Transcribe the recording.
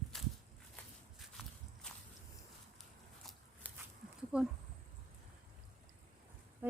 ทุกคน